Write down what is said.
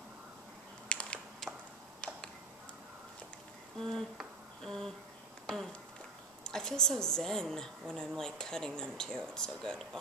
I feel so zen when I'm like cutting them too. It's so good.